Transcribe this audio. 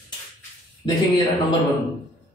देखेंगे जरा नंबर 1।